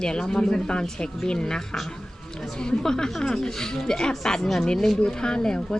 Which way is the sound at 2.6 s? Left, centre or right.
Centre.